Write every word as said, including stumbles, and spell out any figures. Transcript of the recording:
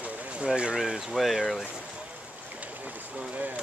Ragaroos way early.